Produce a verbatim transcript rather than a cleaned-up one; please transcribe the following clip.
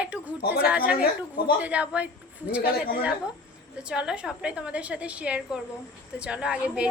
একটু ঘুরতে যাওয়া যাক, একটু ঘুরতে যাবো, একটু ফুচকা খেতে যাবো। তো চলো সবটাই তোমাদের সাথে শেয়ার করব। তো চলো আগে।